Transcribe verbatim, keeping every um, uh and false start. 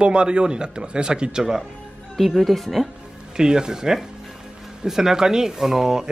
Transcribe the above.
ぼまるようになってますね、先っちょが。リブですね。っていうやつですね。で、背中にこの。